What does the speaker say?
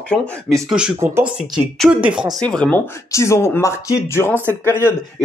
Mais ce que je suis content, c'est qu'il n'y ait que des Français vraiment qui ont marqué durant cette période. Et